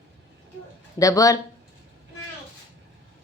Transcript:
Double.